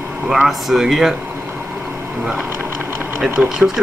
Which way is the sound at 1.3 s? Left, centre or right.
Right.